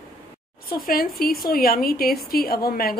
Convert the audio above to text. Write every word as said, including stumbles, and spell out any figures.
So friends, see, so yummy tasty our mango.